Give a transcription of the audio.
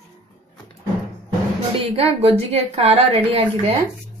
ನೋಡಿ, ಈಗ ಗೊಜ್ಜಿಗೆ ಖಾರ ರೆಡಿ ಆಗಿದೆ.